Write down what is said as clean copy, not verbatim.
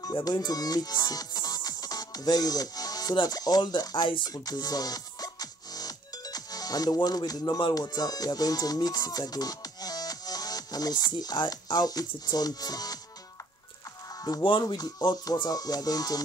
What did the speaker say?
We are going to mix it very well so that all the ice will dissolve. And the one with the normal water, we are going to mix it again and we'll see how it will turn to. The one with the hot water, we are going to